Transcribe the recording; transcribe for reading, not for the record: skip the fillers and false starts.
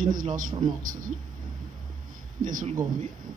Is lost from oxygen. This will go away.